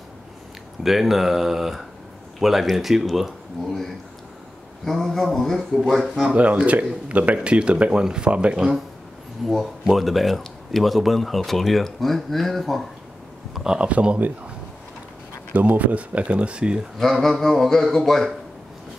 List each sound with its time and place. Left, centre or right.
0.8 s speech: centre
4.8 s speech: centre
6.3 s speech: right
8.5 s speech: centre
9.4 s speech: centre
13.7 s speech: right
15.5 s speech: right
17.0 s speech: centre